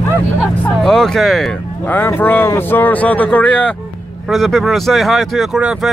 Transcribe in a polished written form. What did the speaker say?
Okay, I'm from Seoul, South Korea. Please people say hi to your Korean fans.